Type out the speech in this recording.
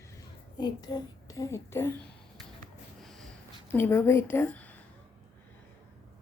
এটা এটা এটা এভাবে এটা।